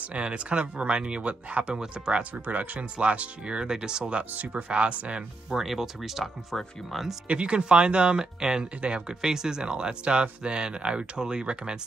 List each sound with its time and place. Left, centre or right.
0.0 s speech: right
2.3 s speech: right
4.3 s speech: right
5.5 s speech: centre
7.2 s speech: right